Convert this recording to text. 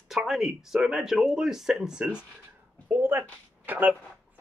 Tiny. So imagine all those sensors, all that kind of